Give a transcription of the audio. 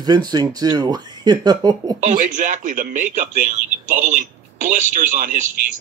Convincing too, you know. Oh, exactly. The makeup there and the bubbling blisters on his face.